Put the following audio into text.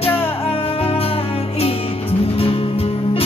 Itu.